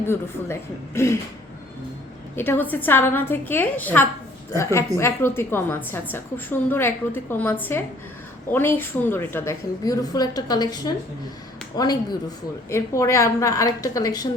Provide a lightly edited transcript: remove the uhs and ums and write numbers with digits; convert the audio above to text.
Beautiful দেখেন। এটা হচ্ছে 4 আনা থেকে 7 এক রতি কম আছে। আচ্ছা, খুব সুন্দর, এক রতি কম আছে, অনেক সুন্দর। এটা দেখেন, বিউটিফুল একটা কালেকশন, অনেক বিউটিফুল। এরপরে আমরা আরেকটা কালেকশন।